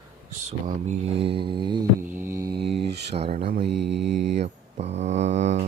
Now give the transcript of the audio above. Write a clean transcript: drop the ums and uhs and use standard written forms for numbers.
சுவாமியே சரணமையப்பா.